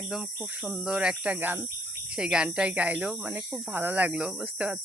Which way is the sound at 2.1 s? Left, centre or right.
Centre.